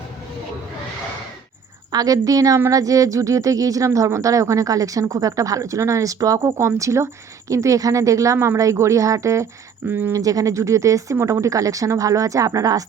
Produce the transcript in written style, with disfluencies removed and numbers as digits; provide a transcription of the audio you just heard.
আগের দিন আমরা যে জুডিওতে গিয়েছিলাম ধর্মতলায়, ওখানে কালেকশান খুব একটা ভালো ছিল না, স্টকও কম ছিল। কিন্তু এখানে দেখলাম আমরা এই গড়িয়াহাটে যেখানে জুডিওতে এসেছি, মোটামুটি কালেকশানও ভালো আছে। আপনারা।